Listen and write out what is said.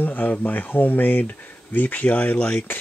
Of my homemade VPI-like